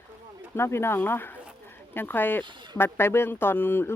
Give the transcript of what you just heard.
เนาะพี่น้องเนาะ ยังค่อยบัดไปเบิ่งตอน